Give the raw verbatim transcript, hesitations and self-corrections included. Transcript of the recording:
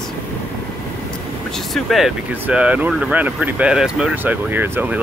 Which is too bad because uh, in order to rent a pretty badass motorcycle here, it's only